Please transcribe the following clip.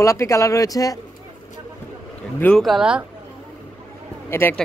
গোলাপি কালার রয়েছে, blue colour, এটা একটা।